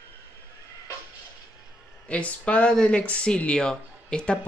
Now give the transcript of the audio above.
Espada del Exilio. Está